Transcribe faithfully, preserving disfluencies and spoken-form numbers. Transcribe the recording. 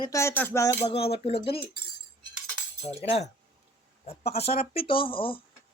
Tayo, tapos bago, bago ka matulog, dali. Halika na. Napakasarap nito, oh.